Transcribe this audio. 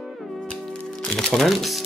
in the comments.